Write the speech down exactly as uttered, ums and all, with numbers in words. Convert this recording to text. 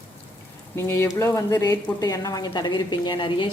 நீங்கள் எவ்வளோ வந்து ரேட் போட்டு எண்ணெய் வாங்கி தடவிருப்பீங்க, நிறைய.